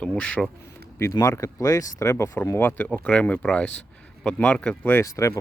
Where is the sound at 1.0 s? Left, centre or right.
Left.